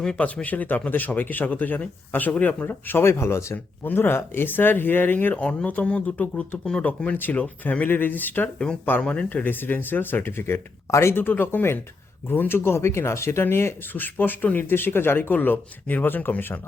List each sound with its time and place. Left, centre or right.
0.4 s speech: left
3.0 s speech: left
3.8 s speech: left
5.3 s speech: left
8.5 s speech: left
9.4 s speech: left
13.9 s speech: left